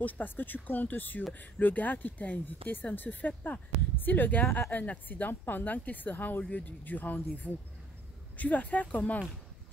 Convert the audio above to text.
Parce que tu comptes sur le gars qui t'a invité, ça ne se fait pas. Si le gars a un accident pendant qu'il se rend au lieu du rendez-vous, tu vas faire comment?